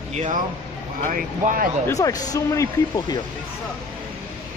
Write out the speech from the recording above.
Yeah. Why? Why though? There's like so many people here. They suck.